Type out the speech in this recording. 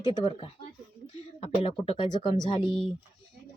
तिथं बरं का, आपल्याला कुठं काही जखम झाली.